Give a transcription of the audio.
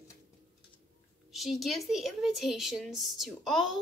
She gives the invitations to all